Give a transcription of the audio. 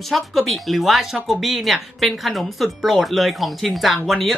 ช็อกโกบิหรือว่าช็อกโกบี้เนี่ยเป็นขนมสุดโปรดเลยของชินจังวันนี้